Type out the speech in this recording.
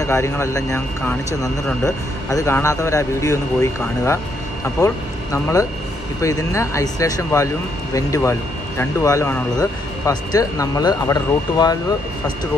കാര്യങ്ങളെല്ലാം ഞാൻ കാണിച്ചു തന്നിട്ടുണ്ട്. അത് കാണാത്തവർ ആ വീഡിയോ ഒന്ന് പോയി കാണുക. അപ്പോൾ നമ്മൾ ഇപ്പോൾ ഇതിന് ഐസൊലേഷൻ വാൽവും വെൻറ്റ് വാൽവും രണ്ട് വാൽവാണുള്ളത്. ഫസ്റ്റ് നമ്മൾ അവിടെ root valve first.